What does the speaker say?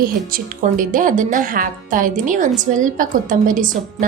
ಹೆಚ್ಚಿಟ್ಕೊಂಡಿದ್ದೆ, ಅದನ್ನು ಹಾಕ್ತಾ ಇದ್ದೀನಿ. ಒಂದು ಸ್ವಲ್ಪ ಕೊತ್ತಂಬರಿ ಸೊಪ್ಪನ್ನ.